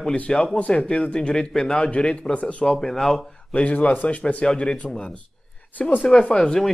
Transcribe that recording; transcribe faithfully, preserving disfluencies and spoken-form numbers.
Policial, com certeza tem direito penal, direito processual penal, legislação especial, direitos humanos. Se você vai fazer uma